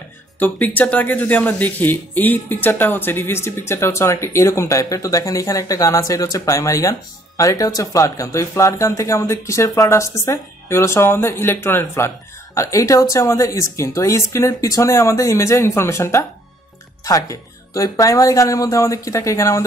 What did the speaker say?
তো পিকচারটাকে যদি আমরা দেখি, এই পিকচারটা হচ্ছে রিভিএসটি পিকচারটা হচ্ছে অনেকটা এরকম টাইপের। তো দেখেন এখানে একটা গান আছে, এটা হচ্ছে প্রাইমারি গান, আর এটা হচ্ছে ফ্লাড গান। তো এই ফ্লাড গান থেকে আমাদের কিসের ফ্লাড আসতেছে, এগুলো সব আমাদের ইলেকট্রনের ফ্লাড। আর এইটা হচ্ছে আমাদের স্ক্রিন। তো এই স্ক্রিনের পিছনে আমাদের ইমেজের ইনফরমেশনটা থাকে। তো এই প্রাইমারি গানের মধ্যে আমাদের কি থাকে, এখানে আমাদের